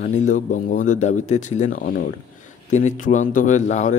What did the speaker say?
নিলেও বঙ্গবন্ধুর দাবিতে ছিলেন অনড়। তিনি চূড়ান্তভাবে লাহোরে।